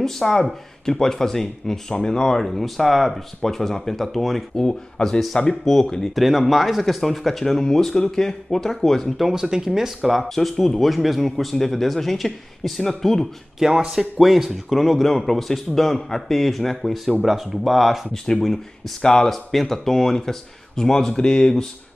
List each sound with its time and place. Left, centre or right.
0.0 s speech: centre
4.6 s speech: centre
6.1 s speech: centre
9.2 s speech: centre
10.2 s speech: centre
13.6 s speech: centre
18.1 s speech: centre